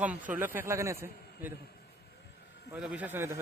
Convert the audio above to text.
শরীরে ফেক লাগানি আছে, এই দেখো, হয়তো বিশ্বাস নেই, দেখো।